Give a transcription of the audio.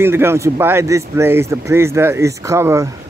They're going to buy this place, the place that is covered.